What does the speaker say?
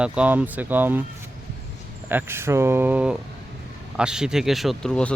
কমসে কম 180 থেকে 70 বছর।